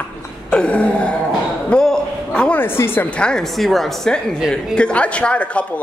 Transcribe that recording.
Well, I want to see some time, see where I'm sitting here. Because I tried a couple.